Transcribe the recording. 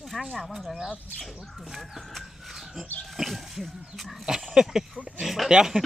หายากมันก็เอาขุดขึ้นเบิด แถว